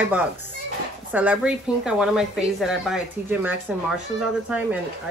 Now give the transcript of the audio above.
$5. Celebrity Pink are one of my faves that I buy at TJ Maxx and Marshalls all the time, and I